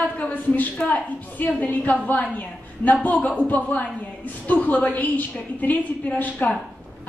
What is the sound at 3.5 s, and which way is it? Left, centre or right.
A woman's voice, left.